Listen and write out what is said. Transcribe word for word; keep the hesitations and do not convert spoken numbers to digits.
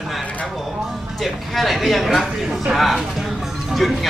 นะครับผม เจ็บแค่ไหนก็ยังรักอยู่ค่ะ หยุดเหงา